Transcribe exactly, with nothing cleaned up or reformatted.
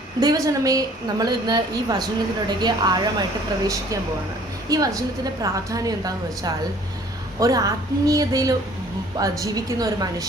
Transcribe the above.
ദൈവജനമേ, നമ്മൾ ഇന്ന് ഈ വചനത്തിലൂടേക്ക് ആഴമായിട്ട് പ്രവേശിക്കാൻ പോവാണ്. ഈ വചനത്തിന്റെ പ്രാധാന്യം എന്താണെന്ന് വെച്ചാൽ, ഒരു ആത്മീയതയിൽ ജീവിക്കുന്ന ഒരു മനുഷ്യൻ.